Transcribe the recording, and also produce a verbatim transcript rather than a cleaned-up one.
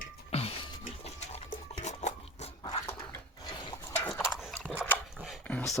मस्त.